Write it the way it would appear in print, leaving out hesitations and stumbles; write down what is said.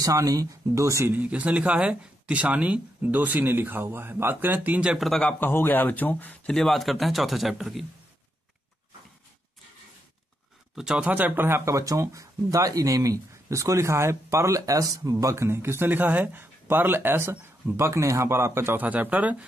तिशानी दोषी ने। किसने लिखा है? तिशानी दोषी ने लिखा हुआ है। बात करें 3 चैप्टर तक आपका हो गया है बच्चों। चलिए बात करते हैं चौथे चैप्टर की। तो चौथा चैप्टर है आपका बच्चों the enemy, जिसको लिखा है पर्ल एस बक ने। किसने लिखा है? पर्ल एस बक ने। यहां पर आपका चौथा चैप्टर।